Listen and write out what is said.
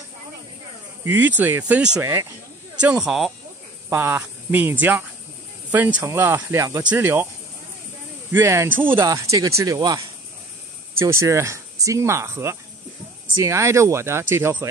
鱼嘴分水，正好把闽江分成了两个支流。远处的这个支流啊，就是金马河，紧挨着我的这条河。